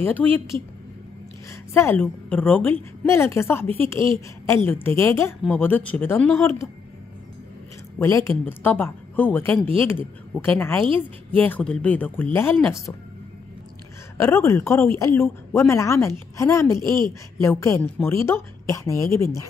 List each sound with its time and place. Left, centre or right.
0.0 s a woman's voice: centre
1.7 s a woman's voice: centre
3.6 s a woman's voice: right
3.9 s a woman's voice: centre
8.0 s a woman's voice: centre
14.1 s a woman's voice: centre